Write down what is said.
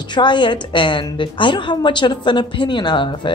Try it, and I don't have much of an opinion of it.